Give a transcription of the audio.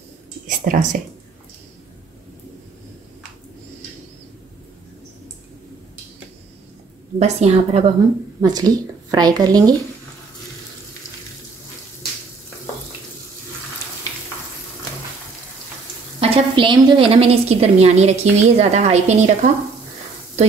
इस तरह से। बस यहाँ पर अब हम मछली फ्राई कर लेंगे। अच्छा, फ्लेम जो है ना मैंने इसकी दरमियानी रखी हुई है, ज़्यादा हाई पे नहीं रखा। तो